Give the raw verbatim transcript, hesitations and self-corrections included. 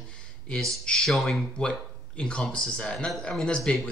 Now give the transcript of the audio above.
is showing what encompasses that. And that, I mean, that's big with